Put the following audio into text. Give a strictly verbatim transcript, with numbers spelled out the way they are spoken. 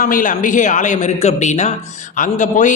அம்பிகை ஆலயம் இருக்குது அப்படின்னா அங்கே போய்.